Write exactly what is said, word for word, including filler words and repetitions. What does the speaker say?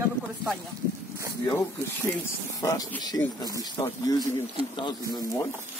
Використання. The old machines, the first machines that we started using in two thousand one.